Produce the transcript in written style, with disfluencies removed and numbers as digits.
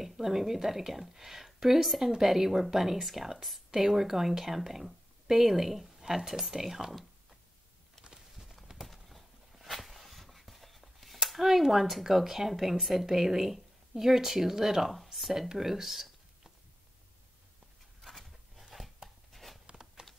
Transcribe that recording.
Let me read that again. Bruce and Betty were Bunny Scouts. They were going camping. Bailey had to stay home. I want to go camping, said Bailey. You're too little, said Bruce.